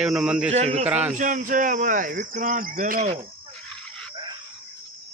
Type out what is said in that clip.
નું મંદિર છે વિક્રાંત. છે ભાઈ, વિક્રાંત ભૈરવ.